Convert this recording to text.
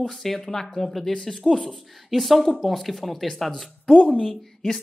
na compra desses cursos. E são cupons que foram testados por mim,